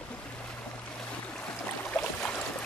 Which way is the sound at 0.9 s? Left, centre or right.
Centre.